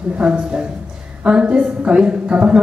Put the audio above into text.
El hámster. Antes, capaz no.